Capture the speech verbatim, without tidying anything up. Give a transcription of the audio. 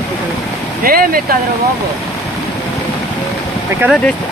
Same ఎక్కదరా బాబు. కదా.